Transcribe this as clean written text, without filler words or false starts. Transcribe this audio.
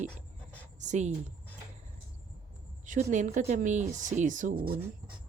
4 ชุดเน้นก็จะมี 40